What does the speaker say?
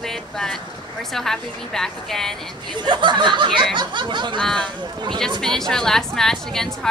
But we're so happy to be back again and be able to come out here. We just finished our last match against